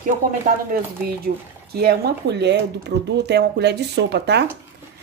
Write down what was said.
Que eu comentar nos meus vídeos que é uma colher do produto, é uma colher de sopa, tá?